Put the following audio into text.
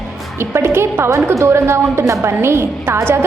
ఇప్పటికే పవన్కు దూరంగా ఉంటున్న బన్నీ తాజాగా